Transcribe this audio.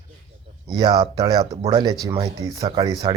या तळ्यात बुडाल्याची माहिती सकाळी.